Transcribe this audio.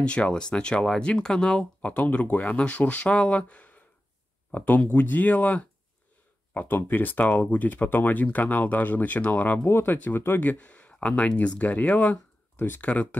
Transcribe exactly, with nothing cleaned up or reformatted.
Кончалась. Сначала один канал, потом другой. Она шуршала, потом гудела, потом переставала гудеть, потом один канал даже начинал работать. И в итоге она не сгорела, то есть ка эр тэ.